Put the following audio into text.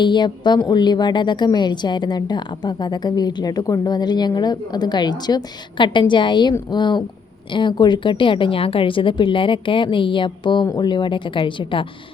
നെയ്യപ്പം, ഉള്ളിവട അതൊക്കെ മേടിച്ചായിരുന്നു കേട്ടോ. അപ്പോൾ അതൊക്കെ വീട്ടിലോട്ട് കൊണ്ടുവന്നിട്ട് ഞങ്ങൾ അത് കഴിച്ചു. കട്ടൻ ചായയും കൊഴുക്കട്ടയാട്ടോ ഞാൻ കഴിച്ചത്. പിള്ളേരൊക്കെ നെയ്യപ്പവും ഉള്ളിവടയൊക്കെ കഴിച്ചിട്ടോ.